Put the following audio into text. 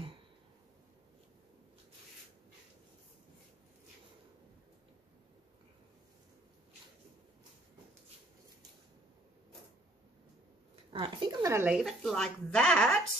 All right, I think I'm going to leave it like that.